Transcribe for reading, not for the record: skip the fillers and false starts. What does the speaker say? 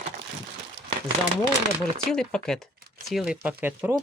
Замовлення, боже, цілий пакет. Цілий пакет проб.